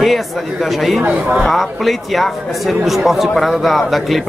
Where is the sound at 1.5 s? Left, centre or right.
Centre.